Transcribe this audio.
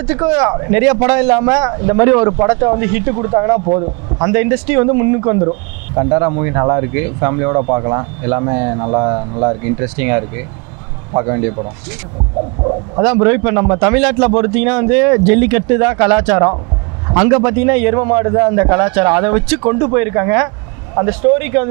இதுக்கு நிறைய படம் இல்லாமல் இந்த மாதிரி ஒரு படத்தை வந்து ஹிட்டு கொடுத்தாங்கன்னா போதும், அந்த இண்டஸ்ட்ரி வந்து முன்னுக்கு வந்துடும். கண்டாரா மூவி நல்லா இருக்குது, ஃபேமிலியோடு பார்க்கலாம், எல்லாமே நல்லா நல்லா இருக்குது, இன்ட்ரெஸ்டிங்காக இருக்குது, பார்க்க வேண்டிய படம். அதான் ப்ரோ, இப்போ நம்ம தமிழ்நாட்டில் பொறுத்தீங்கன்னா வந்து ஜல்லிக்கட்டு தான் கலாச்சாரம், அங்கே பார்த்தீங்கன்னா எரும மாடு தான் அந்த கலாச்சாரம். அதை வச்சு கொண்டு போயிருக்காங்க அந்த ஸ்டோரிக்கு.